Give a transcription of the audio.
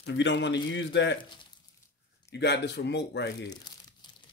If you don't want to use that, you got this remote right here.